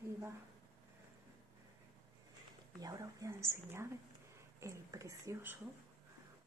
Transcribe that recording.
Arriba. Y ahora os voy a enseñar el precioso.